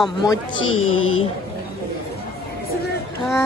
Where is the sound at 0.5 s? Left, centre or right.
Left.